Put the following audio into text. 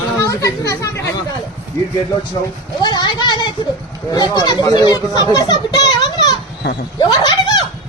వీడికి ఎట్లా వచ్చినావు? ఎవరు ఆయన తెచ్చుడు. బిడ్డ ఎవరు? ఎవరు రానికు?